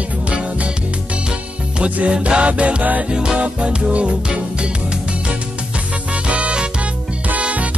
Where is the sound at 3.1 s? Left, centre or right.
Right.